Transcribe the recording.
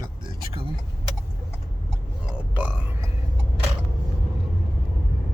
Caddeye çıkalım. Hoppa.